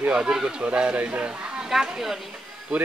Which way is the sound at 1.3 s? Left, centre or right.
Right.